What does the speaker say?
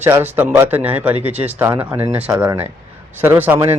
चार स्तंभात न्यायपालिकेचे स्थान अनन्यसाधारण आहे. सर्वसामान्य.